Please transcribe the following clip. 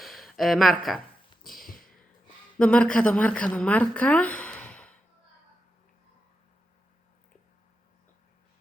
Marka. Do Marka, do Marka, do Marka.